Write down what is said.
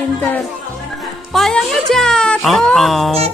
Pinter. Wayangnya jatuh.